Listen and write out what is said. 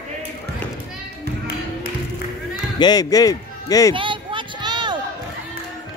Gabe, Gabe, Gabe. Gabe, watch out!